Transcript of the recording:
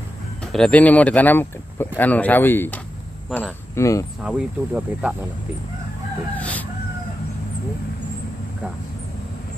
Berarti ini mau ditanam anu sawi. Mana? Ini. Sawi itu udah petak nanti. Tuh. Ini gas.